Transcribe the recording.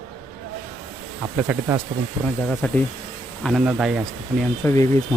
आपल्यासाठी तर असतो, पण पूर्ण जगासाठी आनंददायी असतो. पण यांचं वेगळीच.